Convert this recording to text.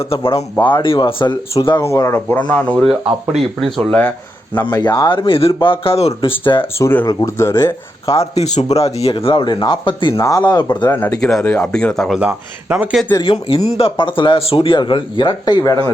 அடுத்த படம் வாடிவாசல், சுதா கொங்கராவோட புறநானூறு அப்படி இப்படின்னு சொல்ல நம்ம யாருமே எதிர்பார்க்காத ஒரு ட்விஸ்ட்டை சூரியர்கள் கொடுத்தாரு. கார்த்திக் சுப்புராஜ் இயக்கத்தில் அவருடைய 44வது படத்தில் நடிக்கிறாரு அப்படிங்கிற தகவல் தான் நமக்கே தெரியும். இந்த படத்தில் சூர்யார்கள் இரட்டை வேடங்கள்.